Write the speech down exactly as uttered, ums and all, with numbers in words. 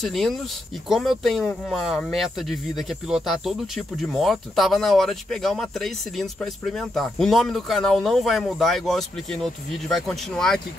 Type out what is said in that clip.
Cilindros, e como eu tenho uma meta de vida que é pilotar todo tipo de moto, tava na hora de pegar uma três cilindros para experimentar. O nome do canal não vai mudar, igual eu expliquei no outro vídeo, vai continuar aqui.